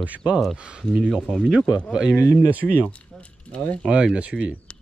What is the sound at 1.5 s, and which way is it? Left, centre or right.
Speech, centre.